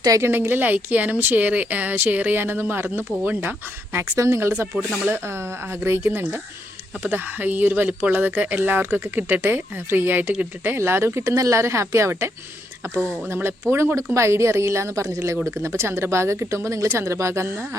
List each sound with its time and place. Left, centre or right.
0.2 s speech: right
4.1 s a woman's voice: right